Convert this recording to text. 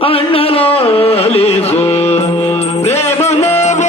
ಅಣ್ಣಲಾಲಿಸು ಪ್ರೇಮ.